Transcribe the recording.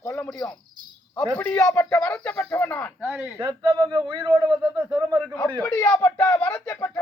கொல்ல முடியும். அப்படியாப்பட்ட வரத்தை பெற்றவன் நான். செத்தவங்க உயிரோடு வந்தா சிரமம் இருக்க முடியும். அப்படியாப்பட்ட வரத்தை பெற்ற.